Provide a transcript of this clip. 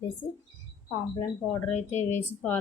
చెప్పేసి Complan powder అయితే వేసి పాలు.